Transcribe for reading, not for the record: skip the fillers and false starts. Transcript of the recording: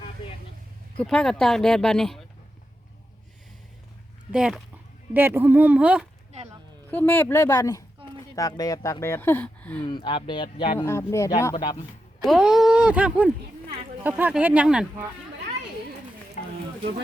คือพากันตากแดดบัดนี้ แดด แดดหุ่มๆเฮ้อ แดดเหรอ คือเมฟเลยบัดนี้ ตากแดด ตากแดด อาบแดด ยัน อาบแดด ยันเนาะ บ่ดำ โอ้ ทางพุ่น เขาพากันเฮ็ดหยังนั่น